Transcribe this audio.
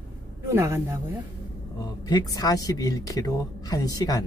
로 나간다고요? 141km 1시간.